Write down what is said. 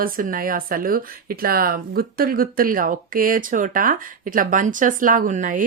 ఉన్నాయో అసలు. ఇట్లా గుత్తులు గుత్తులుగా ఒకే చోట ఇట్లా బంచెస్ లాగా ఉన్నాయి.